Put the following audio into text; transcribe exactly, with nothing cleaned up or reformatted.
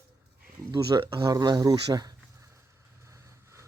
Дуже гарна груша.